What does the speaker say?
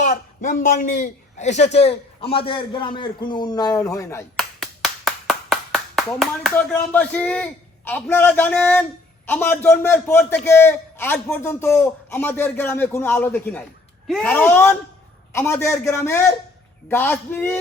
মেম্বারনি এসেছে, আমাদের গ্রামের কোনো উন্নয়ন হয় নাই। সম্মানিত গ্রামবাসী, আপনারা জানেন আমার জন্মের পর থেকে আজ পর্যন্ত আমাদের গ্রামে কোনো আলো দেখি নাই। কারণ আমাদের গ্রামের গাছ।